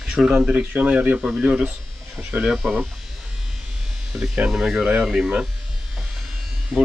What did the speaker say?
Şuradan direksiyon ayarı yapabiliyoruz. Şunu şöyle yapalım. Şöyle kendime göre ayarlayayım ben.